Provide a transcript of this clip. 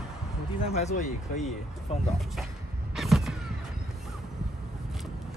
第三排座椅可以放倒一下。